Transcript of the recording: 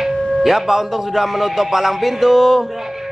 Ya, Pak Untung sudah menutup palang pintu.